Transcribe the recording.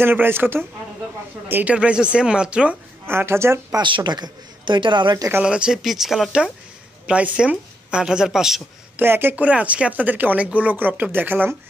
এটার প্রাইস কত? এইটার প্রাইসও সেম, মাত্র 8500 টাকা। তো এটার আরও একটা কালার আছে, পিচ কালারটা, প্রাইস সেম 8500। তো এক এক করে আজকে আপনাদেরকে অনেকগুলো ক্রপ টপ দেখালাম।